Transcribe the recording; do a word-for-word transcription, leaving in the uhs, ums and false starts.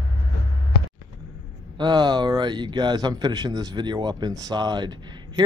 All right, you guys, I'm finishing this video up inside. Here.